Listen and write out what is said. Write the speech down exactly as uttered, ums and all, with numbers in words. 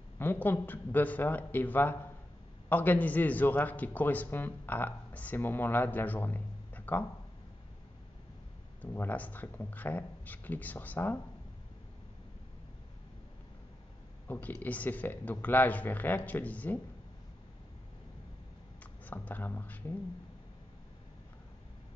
mon compte Buffer et va organiser les horaires qui correspondent à ces moments-là de la journée. D'accord ? Donc voilà, c'est très concret. Je clique sur ça. Ok, et c'est fait. Donc là, je vais réactualiser. Ça a intérêt à marcher.